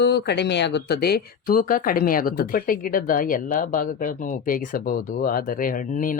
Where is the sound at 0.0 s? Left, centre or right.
Left.